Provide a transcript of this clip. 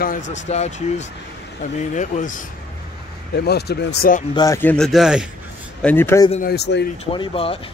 Kinds of statues. I mean, it must have been something back in the day. And you pay the nice lady 20 baht.